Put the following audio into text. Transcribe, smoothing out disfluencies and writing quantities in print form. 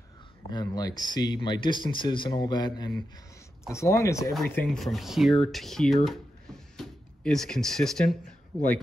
And like see my distances and all that. And as long as everything from here to here is consistent, like